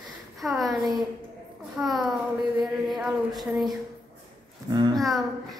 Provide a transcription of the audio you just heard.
Haa, niin, haa oli vielä niin alussa, niin haa.